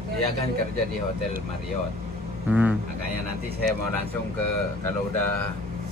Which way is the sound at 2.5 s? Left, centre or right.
Centre.